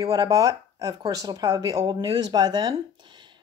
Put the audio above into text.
What I bought. Of course, it'll probably be old news by then.